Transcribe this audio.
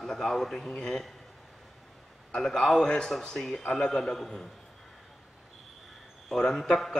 लगाव नहीं है, अलगाव है सबसे, ये अलग अलग हूं। और अंतःकरण।